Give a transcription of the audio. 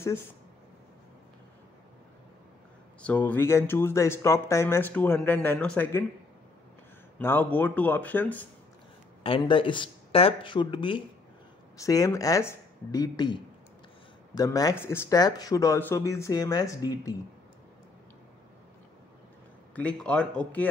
So we can choose the stop time as 200 nanosecond. Now go to options and the step should be same as dt. The max step should also be same as dt. Click on OK.